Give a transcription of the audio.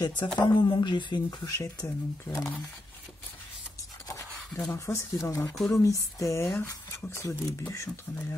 Ça fait un moment que j'ai fait une clochette, donc la dernière fois c'était dans un colo mystère. Je crois que c'est au début, je suis en train d'aller.